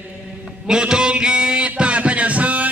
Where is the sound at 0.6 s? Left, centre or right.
Centre.